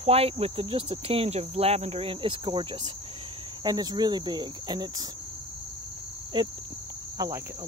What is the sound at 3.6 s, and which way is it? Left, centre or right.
Speech, centre.